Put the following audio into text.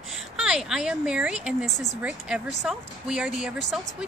Hi, I am Mary, and this is Rick Eversalt. We are the Eversalts. We